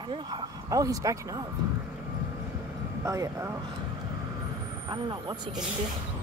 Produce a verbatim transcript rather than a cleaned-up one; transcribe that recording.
I don't know how. Oh, he's backing up. Oh, yeah. Oh. I don't know what's he gonna do.